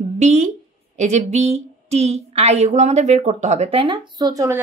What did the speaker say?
B, এই যে B T I, এগুলো আমাদের বের করতে হবে, তাই না? সো চলে।